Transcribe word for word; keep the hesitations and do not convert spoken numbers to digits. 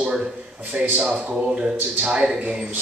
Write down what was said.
Scored a face-off goal to, to tie the game.